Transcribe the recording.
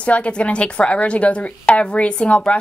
Feel like it's going to take forever to go through every single brush.